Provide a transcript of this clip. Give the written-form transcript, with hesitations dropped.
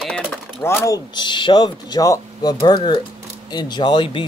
And Ronald shoved a burger in Jollibee's